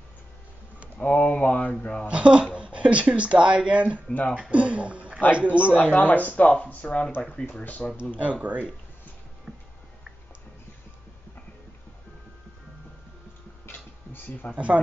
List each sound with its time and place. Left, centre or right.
0.9 s speech: left
2.0 s speech: right
4.1 s speech: left
4.4 s speech: right
6.0 s speech: left
8.2 s speech: right
9.5 s a sound: centre
13.7 s a sound: left
14.5 s speech: right